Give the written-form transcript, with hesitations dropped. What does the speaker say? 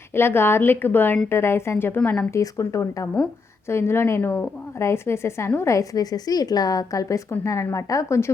ఇలా garlic burnt rice అని చెప్పి మనం తీసుకుంటూ ఉంటాము. సో ఇందులో నేను రైస్ వేసేసాను. రైస్ వేసేసి ఇట్లా కలిపేసుకుంటున్నాను అనమాట. కొంచెం.